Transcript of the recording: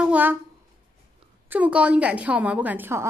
虎啊，这么高你敢跳吗？不敢跳啊。